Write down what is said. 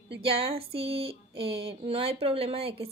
Ya si no hay problema de que